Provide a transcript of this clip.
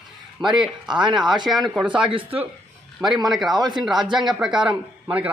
మరి ఆయన ఆశయాన్ని కొనసాగిస్తూ మరి మనకు రావాల్సిన రాజ్యాంగ ప్రకారం మనకు.